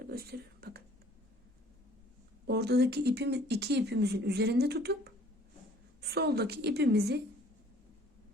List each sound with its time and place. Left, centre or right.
0.1 s speech: right
2.5 s speech: right